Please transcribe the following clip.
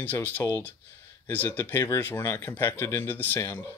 Things I was told is that the pavers were not compacted into the sand.